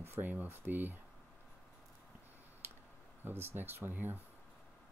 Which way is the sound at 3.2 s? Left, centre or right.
Right.